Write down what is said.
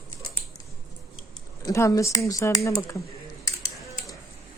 Pembesinin güzelliğine bakın.